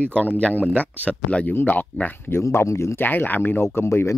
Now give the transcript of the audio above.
Con nông dân mình đó, xịt là dưỡng đọt nè, dưỡng bông, dưỡng trái là amino combi.